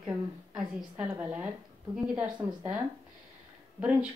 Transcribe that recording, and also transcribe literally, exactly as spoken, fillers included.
Aziz talabalar, bugungi darsimizda birinchi.